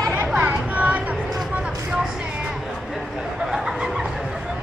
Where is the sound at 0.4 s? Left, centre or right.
Right.